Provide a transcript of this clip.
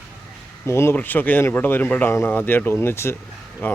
മൂന്ന് വൃക്ഷമൊക്കെ ഞാൻ ഇവിടെ വരുമ്പോഴാണ് ആദ്യമായിട്ട് ഒന്നിച്ച്.